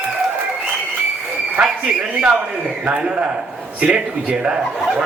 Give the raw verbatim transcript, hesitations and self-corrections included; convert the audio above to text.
கட்சி ரெண்டாவது. நான் என்னடா சிலேட்டு குச்சியடா?